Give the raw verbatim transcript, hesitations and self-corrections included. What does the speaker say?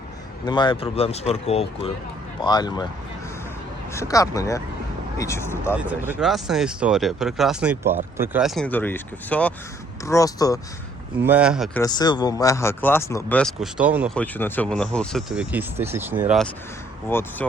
Немає проблем з парковкою, пальми. Шикарно, ні? І чистота. Це прекрасна історія, прекрасний парк, прекрасні доріжки. Все просто мега красиво, мега класно, безкоштовно. Хочу на цьому наголосити в якийсь тисячний раз. Вот, все.